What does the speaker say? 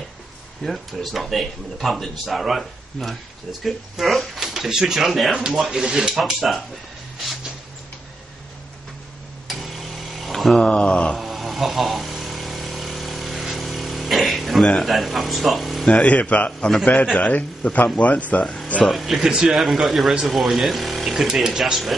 Yeah. But it's not there. I mean, the pump didn't start, right? No. So that's good. All right. So if you switch it on now, we might even hear the pump start. Oh. And on a good day, the pump will stop. Now, yeah, but on a bad day, the pump won't start. Stop. Because you haven't got your reservoir yet. It could be an adjustment.